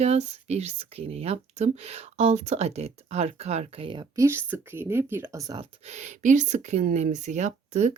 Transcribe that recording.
Bir sık iğne yaptım. 6 adet arka arkaya bir sık iğne, bir azalt. Bir sık iğnemizi yaptık.